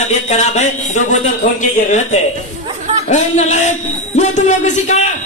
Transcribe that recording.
तबीयत खराब है, 2 बोतल खून की जरूरत है। ए नालायक, ये तुम लोग ने सिखाया?